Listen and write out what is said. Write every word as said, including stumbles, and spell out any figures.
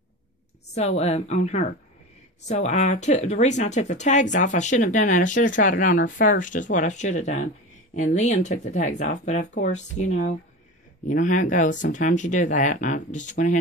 So, um, on her. So I took, the reason I took the tags off, I shouldn't have done that. I should have tried it on her first is what I should have done. And then took the tags off. But of course, you know, you know how it goes. Sometimes you do that. And I just went ahead.